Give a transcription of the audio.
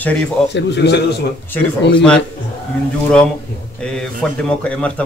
Sharif o, Sharif Ousmane, min njuuroo mo e fodde makko e martaba.